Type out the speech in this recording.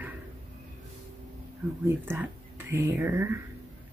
I'll leave that there.